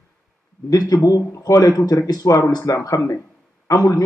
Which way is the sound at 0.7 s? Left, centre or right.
Left.